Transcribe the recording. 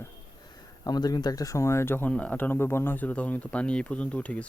আমাদের কিন্তু একটা সময় যখন 98 বন্যা হয়েছিল তখন কিন্তু পানি এই পর্যন্ত উঠে গেছিল।